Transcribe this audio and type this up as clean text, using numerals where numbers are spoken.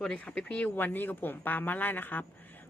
วัสดีครับพี่ๆวันนี้กับผมปามาไล่นะครับ